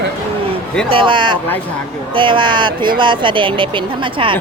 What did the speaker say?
เห็น แต่ว่า ออกหลายฉากอยู่ แต่ว่าถือว่าแสดงได้เป็นธรรมชาติ